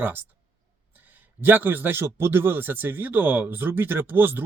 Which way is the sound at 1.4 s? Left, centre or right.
Right.